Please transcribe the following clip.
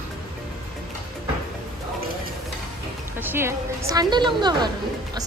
कशी आहे? सांडेल अंगावर. असं.